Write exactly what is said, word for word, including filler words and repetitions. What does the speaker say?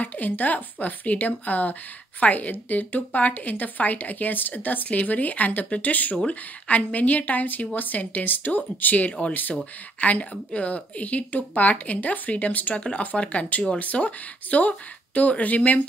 In the freedom uh, fight, they took part in the fight against the slavery and the British rule, and many a times he was sentenced to jail also. And uh, he took part in the freedom struggle of our country also. So to remember.